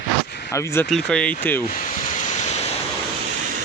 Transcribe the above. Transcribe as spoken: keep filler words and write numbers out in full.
A widzę tylko jej tył.